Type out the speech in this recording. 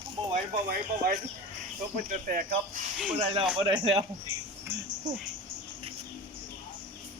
บ่ไหวบ่ไหวบ่ไหว ต้องมันจะแตกครับบ่ได้แล้วบ่ได้แล้ว